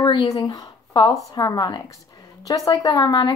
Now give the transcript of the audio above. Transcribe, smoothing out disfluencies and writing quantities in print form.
We're using false harmonics. Just like the harmonics.